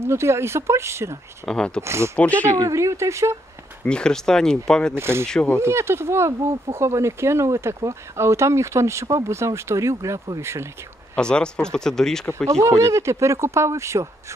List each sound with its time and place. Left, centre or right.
0.0 s speech: right
1.4 s speech: centre
1.8 s speech: right
2.1 s speech: centre
2.5 s speech: right
3.8 s speech: centre
4.9 s speech: right
5.2 s speech: centre
5.6 s speech: right
11.1 s speech: centre
12.6 s speech: right